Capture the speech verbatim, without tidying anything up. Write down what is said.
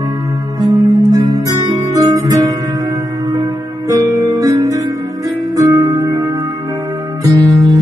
(no speech)